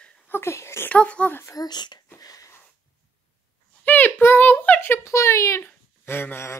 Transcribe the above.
Okay, it's tough love at first. Hey, bro, what you playing? Hey, man.